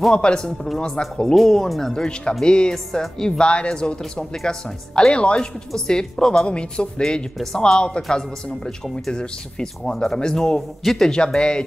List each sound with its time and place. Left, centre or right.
0.1 s speech: centre
1.2 s speech: centre
2.0 s speech: centre
5.7 s speech: centre